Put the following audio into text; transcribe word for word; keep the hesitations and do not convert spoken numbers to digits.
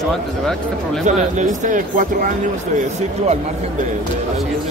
Antes, de verdad que este problema... O sea, le, le diste cuatro años de ciclo al margen de... de, Así es.